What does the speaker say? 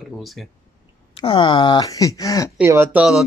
Rusia. Ay, lleva todo.